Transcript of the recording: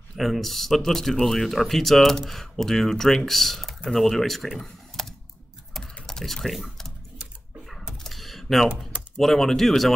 And we'll do our pizza, we'll do drinks, and then we'll do ice cream. Ice cream. Now, what I want to do is I